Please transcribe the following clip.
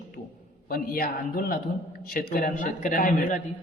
पण या आंदोलनातून शेतकऱ्यांना मिळाली.